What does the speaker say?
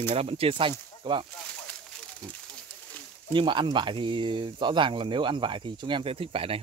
Người ta vẫn chê xanh các bạn. Nhưng mà ăn vải thì rõ ràng là nếu ăn vải thì chúng em sẽ thích vải này.